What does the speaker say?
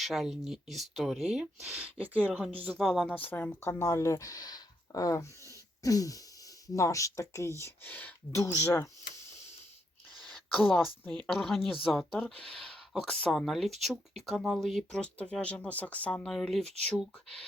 Шельні історії, який організувала на своєму каналі наш такий дуже класний організатор Оксана Лівчук, і канал її "Просто в'яжемо з Оксаною Лівчук".